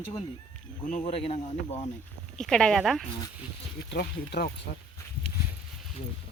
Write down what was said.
మంచిగా ఉంది, గునుగూర గిన కానీ బాగున్నాయి. ఇక్కడ కదా. ఇట్రా ఇట్రా ఒకసారి. ఇదిగో ఇట్రా.